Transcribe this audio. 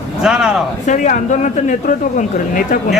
जाणार आहोत. सर, या आंदोलनाचं नेतृत्व कोण करेल, नेता कोण?